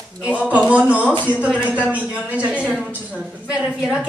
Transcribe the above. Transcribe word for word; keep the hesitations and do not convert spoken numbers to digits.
No, ¿cómo no? ciento treinta millones, ya quisieran muchos años. Me refiero a que